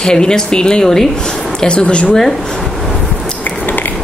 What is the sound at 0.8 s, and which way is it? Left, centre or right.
Speech, centre.